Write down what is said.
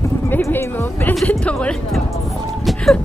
めいめいもプレゼントもらってます。